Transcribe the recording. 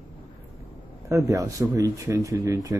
它的表示会一圈圈圈圈。